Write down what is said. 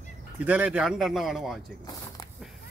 ഇതിലെ രണ്ടെണ്ണമാണ് വാങ്ങിച്ചേക്കുന്നത്.